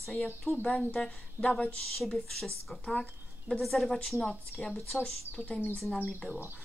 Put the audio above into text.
Ja tu będę dawać z siebie wszystko, tak? Będę zerwać nocki, aby coś tutaj między nami było.